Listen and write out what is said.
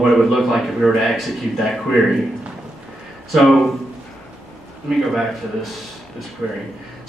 What it would look like if we were to execute that query. So let me go back to this query.